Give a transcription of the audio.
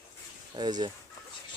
এই যে।